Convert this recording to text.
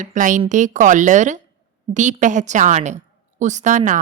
ہیلپ لائن تے کالر دی پہچان، اس دا نام۔